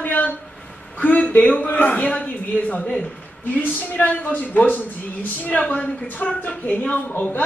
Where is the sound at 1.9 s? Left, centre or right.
Left.